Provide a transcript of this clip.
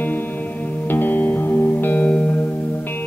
(no speech)